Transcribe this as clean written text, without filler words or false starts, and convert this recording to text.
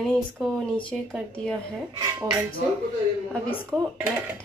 मैंने इसको नीचे कर दिया है ओवन से। अब इसको मैं।